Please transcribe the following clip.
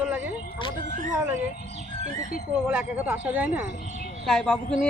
লাগে, আমার তো ভীষণ ভালো লাগে, কিন্তু কী করবো বলো, একা একা তো আসা যায় না, তাই বাবুকে নিয়ে।